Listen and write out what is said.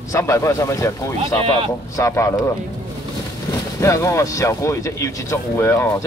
300块上面食鲑鱼，300块，300落啊。你若讲哦，小鲑鱼这油脂足有的哦。这。